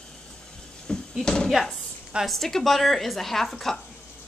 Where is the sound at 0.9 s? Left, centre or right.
Left.